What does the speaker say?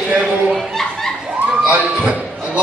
Campbell. I love.